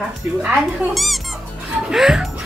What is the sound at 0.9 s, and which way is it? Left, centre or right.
A child's voice, centre.